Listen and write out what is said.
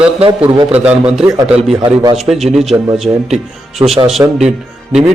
ભારતના પૂર્વ પ્રધાનમંત્રી અટલ બિહારી વાજપેયીજીની જન્મ જયંતિ સુશાસન દિન નિમિત્તે.